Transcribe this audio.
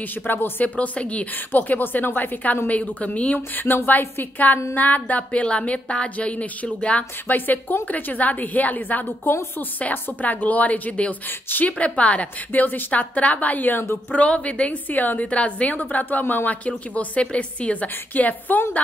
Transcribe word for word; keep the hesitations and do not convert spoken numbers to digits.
Para você prosseguir, porque você não vai ficar no meio do caminho, não vai ficar nada pela metade aí neste lugar, vai ser concretizado e realizado com sucesso para a glória de Deus. Te prepara, Deus está trabalhando, providenciando e trazendo para a tua mão aquilo que você precisa, que é fundamental.